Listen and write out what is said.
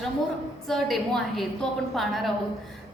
रमोरचा demo आहे तो आपण पाहणार आहोत.